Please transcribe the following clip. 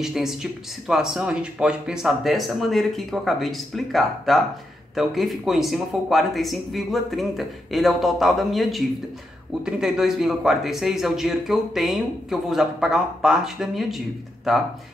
Gente tem esse tipo de situação, a gente pode pensar dessa maneira aqui que eu acabei de explicar, tá? Então, quem ficou em cima foi o 45,30, ele é o total da minha dívida. O 32,46 é o dinheiro que eu tenho, que eu vou usar para pagar uma parte da minha dívida, tá?